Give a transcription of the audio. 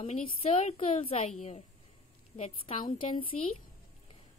How many circles are here? Let's count and see.